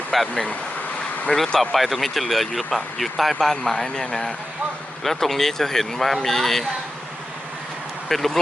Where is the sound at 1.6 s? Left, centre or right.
Centre.